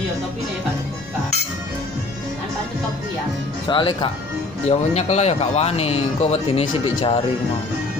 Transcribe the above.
Ya topine gak dibuka. Kan pancet topi ya. Soalnya gak ya nyekel ya gak wani, engko wedine sidik jari mau.